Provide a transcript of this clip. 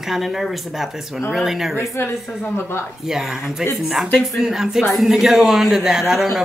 Kind of nervous about this one. Really nervous. Look what it says on the box. Yeah, I'm fixing to go on to that. I don't know.